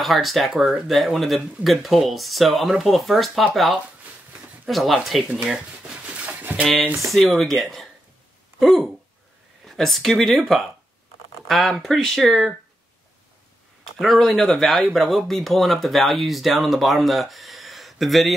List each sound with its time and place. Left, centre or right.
0.0 s speech: centre
6.5 s a sound: right
7.1 s speech: centre
13.9 s speech: centre